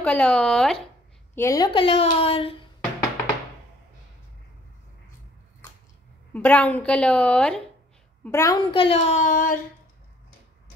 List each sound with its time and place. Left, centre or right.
0.0 s a woman's voice: centre
1.3 s a woman's voice: centre
6.3 s a woman's voice: centre; by 9.6 s left